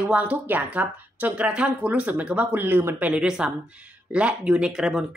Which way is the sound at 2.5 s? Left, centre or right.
Right.